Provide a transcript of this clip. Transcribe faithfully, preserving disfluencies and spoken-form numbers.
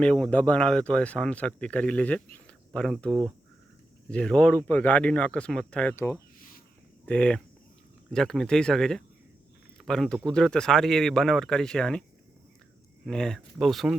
એવું દબાણ આવે તો એ સહન શક્તિ કરી લે છે, પરંતુ જે રોડ ઉપર ગાડીનો અકસ્માત થાય તો તે જખમી થઈ શકે છે. પરંતુ કુદરતે સારી એવી બનાવટ કરી છે આની ને બહુ સુંદર.